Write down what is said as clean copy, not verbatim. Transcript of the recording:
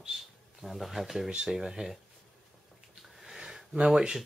And I have the receiver here. Now what you should